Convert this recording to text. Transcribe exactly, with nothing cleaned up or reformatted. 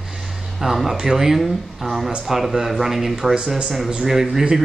Um, a pillion um, as part of the running in process, and it was really, really,